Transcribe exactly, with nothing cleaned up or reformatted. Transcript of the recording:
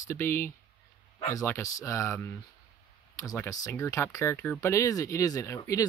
To be as like a um, as like a singer type character, but it is it isn't it is.